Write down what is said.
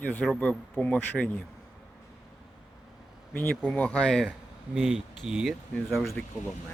Зробив по машині. Мені допомагає мій кіт, він завжди коло мене.